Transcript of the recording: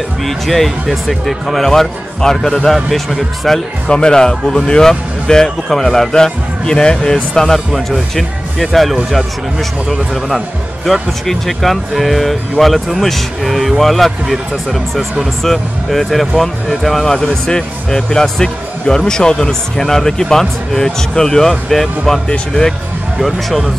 VGA destekli kamera var. Arkada da 5 megapiksel kamera bulunuyor ve bu kameralarda yine standart kullanıcılar için yeterli olacağı düşünülmüş Motorola tarafından. 4.5 inç ekran, yuvarlatılmış yuvarlak bir tasarım söz konusu. Telefon temel malzemesi plastik. Görmüş olduğunuz kenardaki bant çıkarılıyor ve bu bant değiştirilerek görmüş olduğunuz